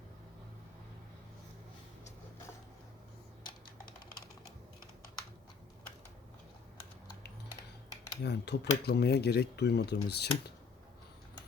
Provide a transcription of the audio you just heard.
Yani topraklamaya gerek duymadığımız için.